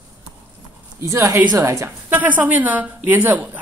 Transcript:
以这个黑色来讲，那看上面呢，连着。